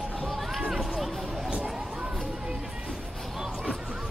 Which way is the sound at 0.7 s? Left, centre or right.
Centre.